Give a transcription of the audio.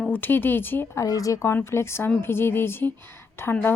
উঠিয়ে দিয়েছি। আর এই যে কর্নফ্লেক্স আমি ভিজিয়ে দিয়েছি, ঠান্ডা।